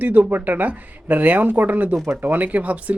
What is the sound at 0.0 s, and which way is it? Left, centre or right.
Speech, right.